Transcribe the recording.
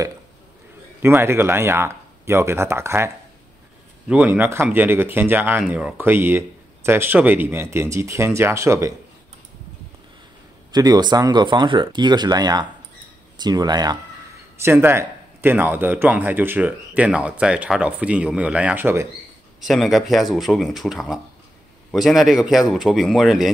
另外，这个蓝牙要给它打开。如果你那看不见这个添加按钮，可以在设备里面点击添加设备。这里有三个方式，第一个是蓝牙，进入蓝牙。现在电脑的状态就是电脑在查找附近有没有蓝牙设备。下面该 PS5 手柄出场了。我现在这个 PS5 手柄默认连。